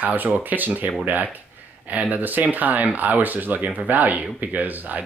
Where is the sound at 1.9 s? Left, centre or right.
Right.